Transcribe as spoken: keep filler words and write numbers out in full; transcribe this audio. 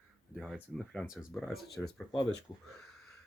Одягається на флянцях, збирається через прокладочку.